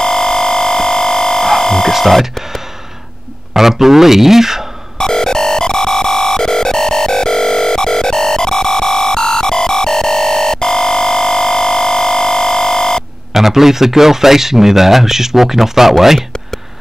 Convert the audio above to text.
We'll get started. And I believe the girl facing me there, who's just walking off that way,